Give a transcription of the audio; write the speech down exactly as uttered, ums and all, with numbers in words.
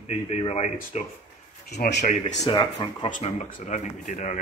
E V related stuff. Just wanna show you this uh, front cross member because I don't think we did earlier.